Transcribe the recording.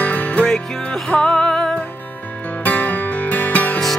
Break your heart.